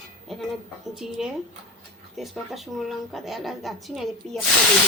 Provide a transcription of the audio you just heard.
এখানে জিরে, তেজপাতা, শুকনো লঙ্কা, এলাচ, দারচিনি, এই যে পেঁয়াজটা দিয়ে।